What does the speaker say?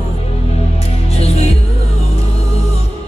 Just for you.